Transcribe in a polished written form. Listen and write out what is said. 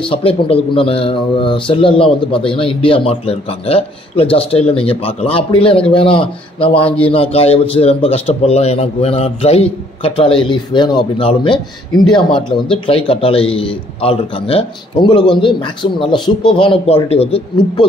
Supply பண்ணுறதுக்கு உண்டான செல்லெல்லாம் வந்து பார்த்தீங்கன்னா இந்தியா மார்ட்டில் இருக்காங்க. இல்லை ஜஸ்ட் ஸ்டைலில் நீங்கள் பார்க்கலாம். அப்படி இல்லை எனக்கு வேணாம், நான் வாங்கி நான் காய வச்சு ரொம்ப கஷ்டப்படலாம், எனக்கு வேணாம், ட்ரை கற்றாழை லீஃப் வேணும் அப்படின்னாலுமே இந்தியா மார்ட்டில் வந்து ட்ரை கற்றாழை ஆள் இருக்காங்க. உங்களுக்கு வந்து மேக்ஸிமம் நல்ல சூப்பரான குவாலிட்டி வந்து 30